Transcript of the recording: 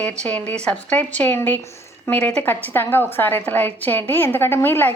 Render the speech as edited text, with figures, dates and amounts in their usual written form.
Share చేయండి, subscribe చేయండి. మీరైతే ఖచ్చితంగా ఒకసారి అయితే లైక్ చేయండి, ఎందుకంటే మీ లైక్.